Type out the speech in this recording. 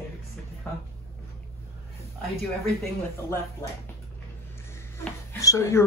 Sit down. I do everything with the left leg. So you're